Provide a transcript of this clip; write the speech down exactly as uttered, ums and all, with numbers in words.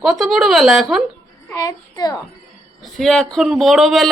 কত বড় বেলা এখন? সে এখন বড় বেলা।